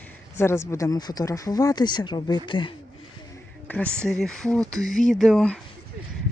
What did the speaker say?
Зараз будемо фотографуватися, робити красиві фото, відео.